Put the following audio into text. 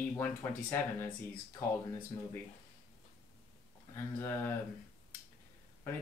B-127, as he's called in this movie. And when